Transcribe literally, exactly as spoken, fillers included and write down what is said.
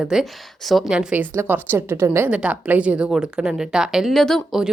So ഞാൻ ഫേസിൽ കുറച്ച് ഇട്ടിട്ടുണ്ട്, എന്നിട്ട് അപ്ലൈ ചെയ്ത് കൊടുക്കുന്നുണ്ട് കേട്ടോ. എല്ലാതും ഒരു.